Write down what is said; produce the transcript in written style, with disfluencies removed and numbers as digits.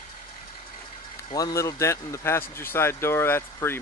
One little dent in the passenger side door, that's pretty